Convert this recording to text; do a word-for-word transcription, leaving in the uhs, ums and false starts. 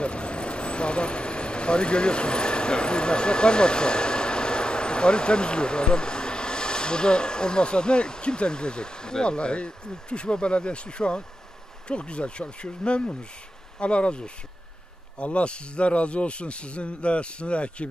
Şu adam karı görüyorsunuz. Evet. Bir mesela kar var şu an. Bu karı temizliyor adam. Burada olmasa ne kim temizleyecek? Özellikle. Vallahi Tuşba Belediyesi şu an çok güzel çalışıyoruz. Memnunuz. Allah razı olsun. Allah sizden razı olsun. Sizinle, sizin ekibinizle.